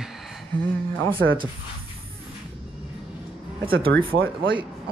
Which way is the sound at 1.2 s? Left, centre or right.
Right.